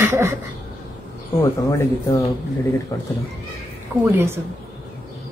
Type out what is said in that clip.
ଓ, ତମେ ଗୋଟେ ଗୀତ ଡେଡିକେଟ୍ କରିଥିଲ। କୋଉ ଓଡ଼ିଆ ସବୁ?